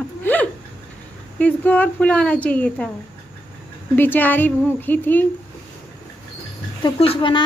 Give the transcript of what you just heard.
इसको और फुलाना चाहिए था। बेचारी भूखी थी तो कुछ बना।